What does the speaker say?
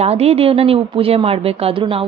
ಯಾವುದೇ ದೇವ್ರನ್ನ ನೀವು ಪೂಜೆ ಮಾಡಬೇಕಾದ್ರೂ ನಾವು.